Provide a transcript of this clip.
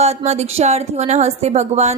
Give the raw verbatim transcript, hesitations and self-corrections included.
શરૂઆતમાં દીક્ષાર્થીઓના હસ્તે ભગવાન.